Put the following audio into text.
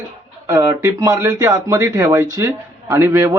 Tip मारलेली ती आतमध्ये ठेवायची आणि व्यवस्थित.